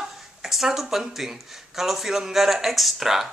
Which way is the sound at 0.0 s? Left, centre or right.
Centre.